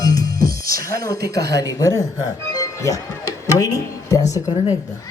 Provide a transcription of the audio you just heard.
छान होती कहाणी बरं. हा या वहिनी, ते असं करा ना एकदा.